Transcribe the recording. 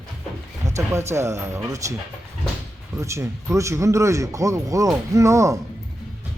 바짝바짝. 그렇지. 그렇지. 그렇지. 흔들어야지. 걸어, 걸어. 훅 나와.